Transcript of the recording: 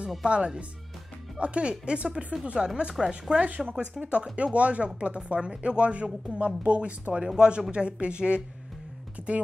No Palaris. Ok, esse é o perfil do usuário, mas Crash. Crash é uma coisa que me toca. Eu gosto de jogo plataforma, eu gosto de jogo com uma boa história, eu gosto de jogo de RPG, que tem.